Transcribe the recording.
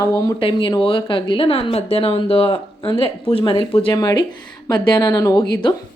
Home ಟೈಮ್ಗೆ ಏನು ಹೋಗೋಕ್ಕಾಗಲಿಲ್ಲ. ನಾನು ಮಧ್ಯಾಹ್ನ ಒಂದು ಅಂದರೆ ಮನೇಲಿ ಪೂಜೆ ಮಾಡಿ ಮಧ್ಯಾಹ್ನ ನಾನು ಹೋಗಿದ್ದು.